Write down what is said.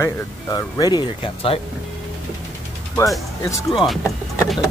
Radiator cap type, but it's screw on.